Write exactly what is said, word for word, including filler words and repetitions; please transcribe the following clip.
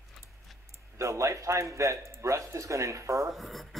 The lifetime that Rust is going to infer.